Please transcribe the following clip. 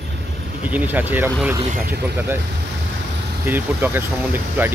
কী কী জিনিস আছে, এরকম ধরনের জিনিস আছে কলকাতায়। খিদিরপুর ডকের সম্বন্ধে একটু আইডিয়া।